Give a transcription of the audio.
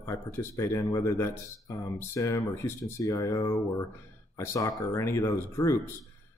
I participate in, whether that's SIM or Houston CIO or ISACA or any of those groups.